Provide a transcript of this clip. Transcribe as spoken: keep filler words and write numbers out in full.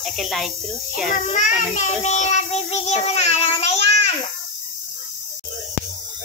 एके like करो, share करो, comment करो, मेरा भी वीडियो बना रहा हूँ ना यार।